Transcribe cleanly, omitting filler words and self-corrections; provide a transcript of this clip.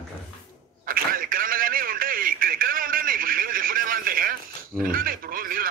అట్లా ఎక్కడన్నా కానీ ఉంటే ఎక్కడైనా ఉండండి. ఇప్పుడు మీరు చెప్పుడేమంటే ఇప్పుడు మీరు.